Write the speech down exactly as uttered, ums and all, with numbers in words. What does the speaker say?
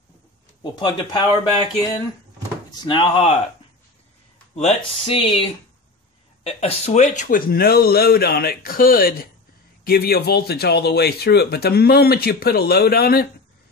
We'll plug the power back in. It's now hot. Let's see. A switch with no load on it could give you a voltage all the way through it, but the moment you put a load on it,